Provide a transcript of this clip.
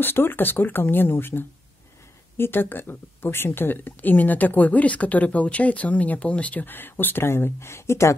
Столько, сколько мне нужно. И так, в общем-то, именно такой вырез, который получается, он меня полностью устраивает. Итак,